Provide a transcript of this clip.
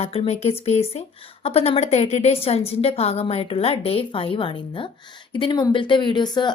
Makers PSC. അപ്പോൾ നമ്മുടെ 30 days ചലഞ്ചിന്റെ ഭാഗമായിട്ടുള്ള ഡേ 5 ആണ് ഇന്ന്. ഇതിന് മുമ്പിലത്തെ വീഡിയോസ്